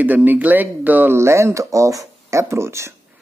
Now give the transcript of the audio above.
Neglect the length of approach.